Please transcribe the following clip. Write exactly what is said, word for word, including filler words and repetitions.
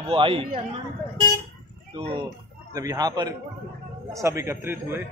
वो आई तो जब यहाँ पर सब एकत्रित हुए।